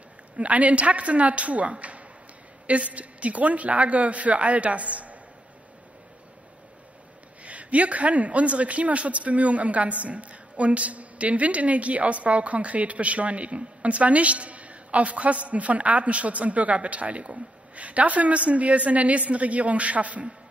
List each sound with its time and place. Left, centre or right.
0.4 s a man's voice: right
7.4 s a man's voice: right